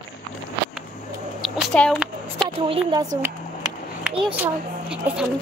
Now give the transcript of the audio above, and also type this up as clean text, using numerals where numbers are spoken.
O céu está tão lindo azul. E o sol está muito